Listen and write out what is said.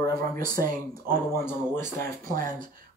Whatever, I'm just saying all the ones on the list I have planned.